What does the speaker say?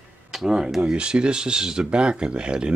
All right, now you see this? This is the back of the head, and